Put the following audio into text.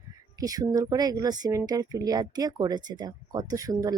কি সুন্দর করে এগুলো সিমেন্টের পিলিয়ার দিয়ে করেছে, দেখো কত সুন্দর।